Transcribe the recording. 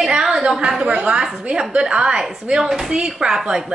And Alan don't have to wear glasses. We have good eyes. We don't see crap like